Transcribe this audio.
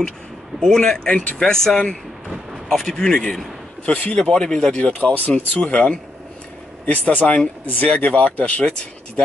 Und ohne Entwässern auf die Bühne gehen. Für viele Bodybuilder, die da draußen zuhören, ist das ein sehr gewagter Schritt. Die